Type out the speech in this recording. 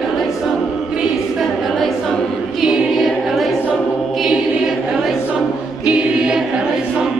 Eleison, Christe eleison, Kyrie eleison, Kyrie eleison, Kyrie eleison.